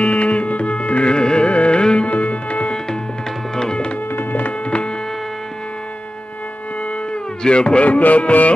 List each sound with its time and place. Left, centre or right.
0.0 s music: left
2.0 s music: left
3.5 s tabla: centre
4.1 s a sound: left
4.6 s hum: left
7.4 s speech: left
7.8 s music: left